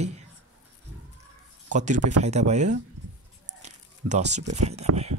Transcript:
कति रुपियाँ फाइदा भयो? 10 रुपियाँ फाइदा भयो।